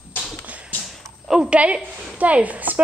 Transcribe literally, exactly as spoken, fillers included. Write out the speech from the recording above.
Oh, Dave, Dave.